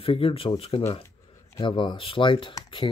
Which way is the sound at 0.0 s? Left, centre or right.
Left.